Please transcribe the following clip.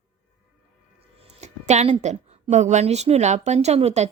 त्यानंतर भगवान विष्णूला पंचामृताची.